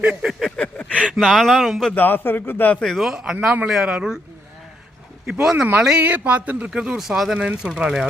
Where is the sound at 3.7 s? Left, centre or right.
Centre.